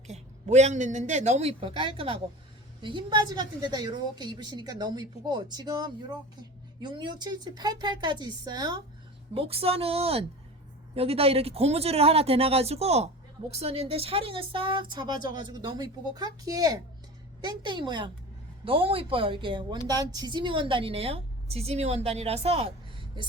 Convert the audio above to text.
이렇게 모양 냈는데 너무 이뻐요. 깔끔하고 흰 바지 같은 데다 이렇게 입으시니까 너무 이쁘고 지금 이렇게 66, 77, 88까지 있어요. 목선은 여기다 이렇게 고무줄을 하나 대놔가지고 목선인데 샤링을 싹 잡아줘가지고 너무 이쁘고 카키에 땡땡이 모양 너무 이뻐요. 이게 원단 지지미 원단이네요. 지지미 원단이라서.